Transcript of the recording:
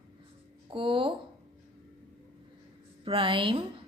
Co-prime.